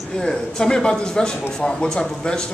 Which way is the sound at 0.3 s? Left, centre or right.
Centre.